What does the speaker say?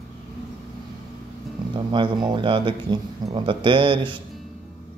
Vou dar mais uma olhada aqui. Wanda Teres.